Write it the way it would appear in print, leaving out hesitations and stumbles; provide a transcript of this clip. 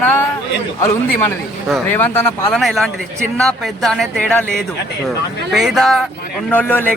అది ఉంది మనది. రేవంత్ అన్న పాలన ఎలాంటిది, చిన్న పెద్ద అనే తేడా లేదు. పేద ఉన్నోళ్ళు.